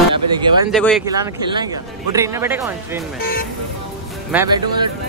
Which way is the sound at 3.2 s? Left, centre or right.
Left.